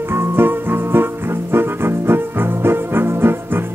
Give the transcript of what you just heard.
(no speech)